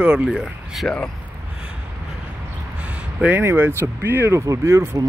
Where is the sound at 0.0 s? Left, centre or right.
Centre.